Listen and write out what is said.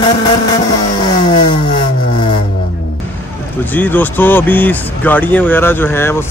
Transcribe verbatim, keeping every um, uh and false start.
तो जी दोस्तों, अभी गाड़ियाँ वगैरह जो हैं वो।